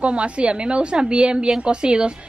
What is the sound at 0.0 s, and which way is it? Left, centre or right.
A woman's voice, right.